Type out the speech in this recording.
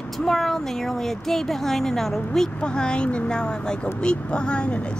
Tomorrow, and then you're only a day behind and not a week behind, and now I'm like a week behind, and it